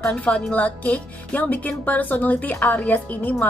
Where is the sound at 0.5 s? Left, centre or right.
Left.